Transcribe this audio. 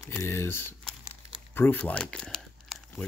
It is Prooflike.